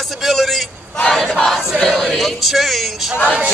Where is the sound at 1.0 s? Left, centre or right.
Centre.